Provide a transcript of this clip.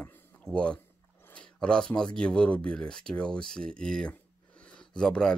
Вот. Раз мозги вырубили Скивелуси и забрали.